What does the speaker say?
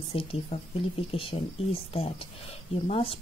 Initiative of vilification is that you must